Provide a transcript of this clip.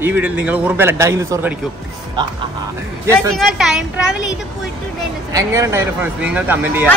ഈ വീഡിയോയിൽ നിങ്ങൾ ഉറുമ്പല്ല ഡൈനോസോർ കടിക്കും. നിങ്ങൾ ടൈം ട്രാവൽ ചെയ്ത് പോയിട്ട് എങ്ങനെ ഉണ്ടായിരുന്നു ഫ്രണ്ട്സ്? നിങ്ങൾ കമന്റ് ചെയ്യുക.